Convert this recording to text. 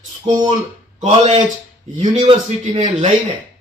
School, college, યુનિવર્સિટીને લઈને.